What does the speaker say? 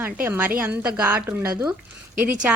అంటే మరీ అంత ఘాటు ఉండదు. ఇది.